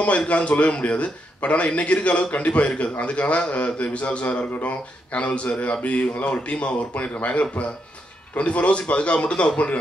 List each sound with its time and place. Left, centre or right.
0.3 s speech: left